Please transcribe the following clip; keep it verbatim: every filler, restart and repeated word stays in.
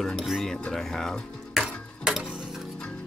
Ingredient that I have.